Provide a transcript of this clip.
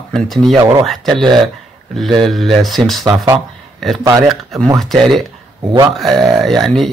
من تنية وروح حتى لسي مصطفى، الطريق مهترئ ويعني.